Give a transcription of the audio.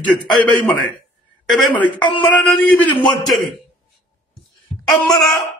Gate ay bay mane e bay mane amara na ni bi monteri amara.